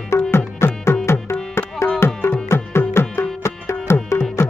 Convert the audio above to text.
(no speech)